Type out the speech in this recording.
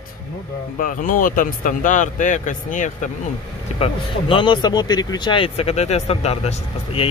Ну да. Багно, там, стандарт, эко, снег, там, ну, типа. Ну, стандарт. Но оно само переключается, когда это стандарт, да, сейчас я.